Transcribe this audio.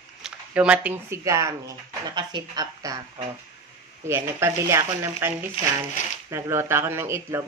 Dumating si Gami. Nakasit up ka ako. Yan, nagpabili ako ng pandesal. Nagluto ako ng itlog.